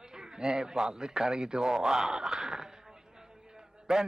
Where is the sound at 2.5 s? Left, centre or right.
Centre.